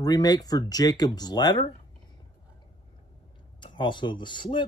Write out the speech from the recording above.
Remake for Jacob's Ladder. Also The Slip.